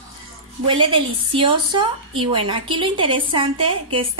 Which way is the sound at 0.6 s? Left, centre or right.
Centre.